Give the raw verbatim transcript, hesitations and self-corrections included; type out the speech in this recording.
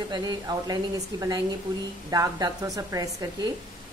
पहले आउटलाइनिंग इसकी बनाएंगे पूरी डार्क डार्क, थोड़ा सा प्रेस करके।